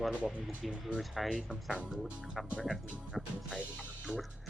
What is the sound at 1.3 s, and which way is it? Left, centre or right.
Speech, right.